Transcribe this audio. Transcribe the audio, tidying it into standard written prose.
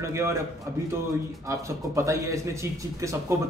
लगे। और अभी तो आप सबको पता ही है, इसने चीख चीख के सबको।